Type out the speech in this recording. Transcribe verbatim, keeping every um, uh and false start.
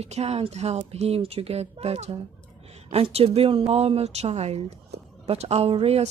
Can't help him to get better and to be a normal child, but our real.